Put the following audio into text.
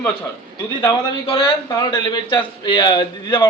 বছর। যদি দামাদামি করেন তাহলে ডেলিভারি চার্জ দিতে পারবো।